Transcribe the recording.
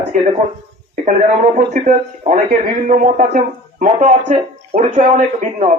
আজকে দেখুন, এখানে যারা আমরা উপস্থিত আছি, অনেকের বিভিন্ন মত আছে, পরিচয় অনেক ভিন্ন।